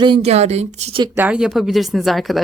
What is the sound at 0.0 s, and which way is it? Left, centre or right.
Speech, right.